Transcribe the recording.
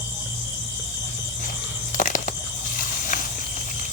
(no speech)